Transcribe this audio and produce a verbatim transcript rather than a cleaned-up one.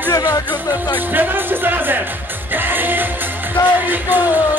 Śpiewajcie wszyscy razem!